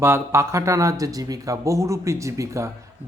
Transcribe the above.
বা পাখা টানার যে জীবিকা, বহুরূপী জীবিকা।